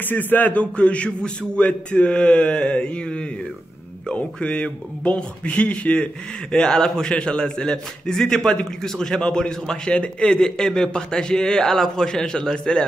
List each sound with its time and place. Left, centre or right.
0.1 s a man's voice: left; by 12.8 s centre